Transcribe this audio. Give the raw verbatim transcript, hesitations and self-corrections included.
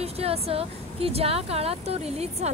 वैशिष्ट्य असं की ज्या काळात तो रिलीज झाला.